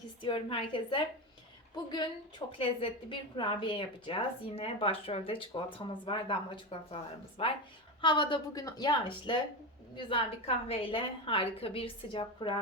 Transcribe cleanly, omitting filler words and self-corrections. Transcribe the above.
İstiyorum herkese. Bugün çok lezzetli bir kurabiye yapacağız. Yine başrolde çikolatamız var, damla çikolatalarımız var. Havada bugün yağışlı, güzel bir kahveyle harika bir sıcak kurabiye.